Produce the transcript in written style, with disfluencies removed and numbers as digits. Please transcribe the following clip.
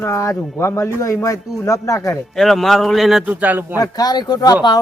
આજ ઊંઘવા મળ્યું હોય એમાં તું લપ ના કરે. એટલે મારો લઈને તું ચાલુ ફોન. ખારી ખોટો આ.